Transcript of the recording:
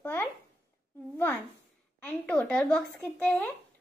पर 1। And total box कितने हैं?